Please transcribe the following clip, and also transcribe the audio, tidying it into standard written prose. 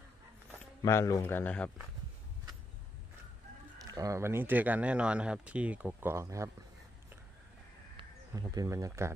บ้านลุงกันนะครับ ก็วันนี้เจอกันแน่นอนนะครับ ที่กกอกนะครับ นี่เป็นบรรยากาศ